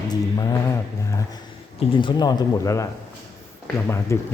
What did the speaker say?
ดีมากนะฮะจริงๆเขานอนกันหมดแล้วล่ะ เรามาดึก